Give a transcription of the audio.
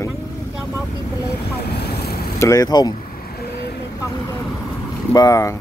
យកមកពីទន្លេធំ ទន្លេធំ ទន្លេមេគង្គយើង បាទ។